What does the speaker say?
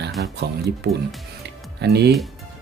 นะครับของญี่ปุ่น อันนี้